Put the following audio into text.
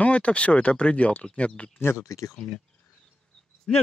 Ну, это все, это предел. Тут нету таких у меня. У меня.